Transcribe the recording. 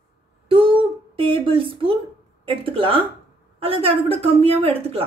2 table spoon எடுத்துக்கலாம், அல்லது அது கூட கம்மியாகவும் எடுத்துக்கலாம்.